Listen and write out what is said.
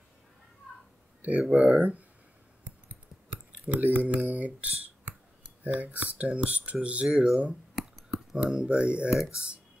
তো এবার limit x tends to 0 1 by x।